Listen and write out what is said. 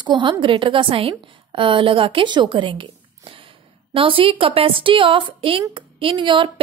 को हम ग्रेटर का साइन लगा के शो करेंगे। Now see, capacity of ink in your